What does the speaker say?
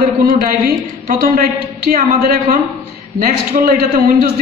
কোনো ড্রাইভই। প্রথম ড্রাইভটি আমাদের এখন নেক্সট করলে এটাতে উইন্ডোজ।